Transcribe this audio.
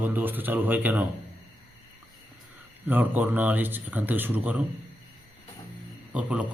বন্দোবস্ত চালু হয় কেন? লর্ড কর্নওয়ালিস, এখান থেকে শুরু করো। পরপর লক্ষ্য।